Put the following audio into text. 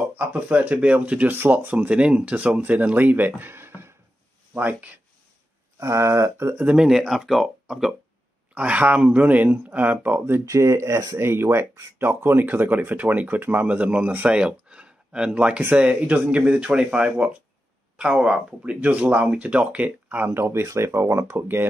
I prefer to be able to just slot something into something and leave it. Like at the minute, I am running, bought the JSAUX dock only because I got it for 20 quid from Amazon on the sale. And like I say, it doesn't give me the 25 watt power output, but it does allow me to dock it. And obviously, if I want to put games